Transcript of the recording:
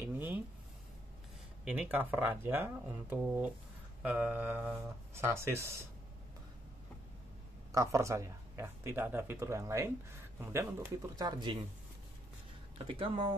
Ini cover aja untuk sasis cover saja ya, tidak ada fitur yang lain. Kemudian untuk fitur charging, ketika mau